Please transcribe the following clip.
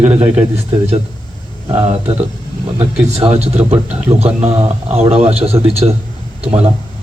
काय काय दिसतंय त्याच्यात. तर नक्कीच हा चित्रपट लोकांना आवडावा अशा सदिच्छा तुम्हाला.